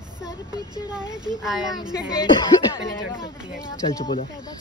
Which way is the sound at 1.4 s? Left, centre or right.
Centre.